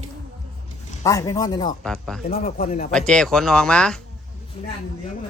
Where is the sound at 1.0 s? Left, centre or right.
Centre.